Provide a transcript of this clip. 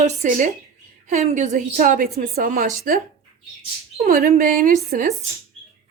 Görseli hem göze hitap etmesi amaçlı. Umarım beğenirsiniz.